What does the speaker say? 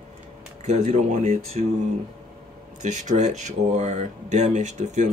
because you don't want it to stretch or damage the film.